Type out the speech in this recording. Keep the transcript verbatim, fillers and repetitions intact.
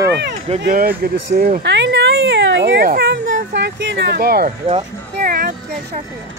Good, good, good to see you. I know you. You're Oh, yeah. from the fucking um, From the bar, yeah. Here, I'll get a shot for you.